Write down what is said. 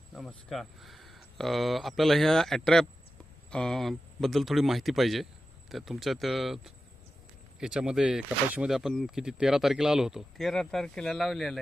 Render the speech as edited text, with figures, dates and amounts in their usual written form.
नमस्कार. आपल्याला ह्या ॲट्रॅप बद्दल थोडी माहिती पाहिजे. तर तुमच्या याच्यामध्ये कपाशीमध्ये आपण किती 13 तारखेला आलो होतो. 13 तारखेला लावलेलं.